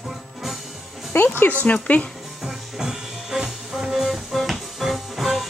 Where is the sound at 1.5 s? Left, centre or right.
Left.